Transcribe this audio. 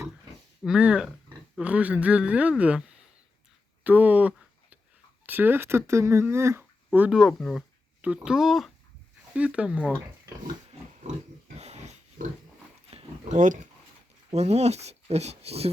ми розділили, то чистити мені удобно. То і тому. От воно.